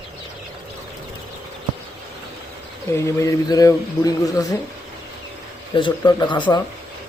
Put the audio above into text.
এই যে মেয়ের ভিতরে বুড়িং করতেছে, এটা ছোট্ট একটা খাঁচা।